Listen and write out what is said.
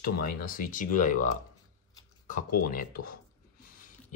とマイナス1ぐらいは書こうねと。